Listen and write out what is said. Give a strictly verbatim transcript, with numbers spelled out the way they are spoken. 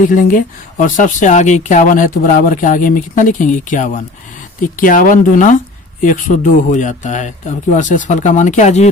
लिख लेंगे और सबसे आगे इक्यावन है तो बराबर के आगे में कितना लिखेंगे इक्यावन, तो इक्यावन दूना एक सौ दो हो जाता है। तो अब की बार शेषफल का मान क्या?